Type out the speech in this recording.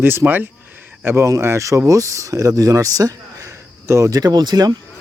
ইসমাইল এবং সবুজ, এরা দুজন আসছে। তো যেটা বলছিলাম,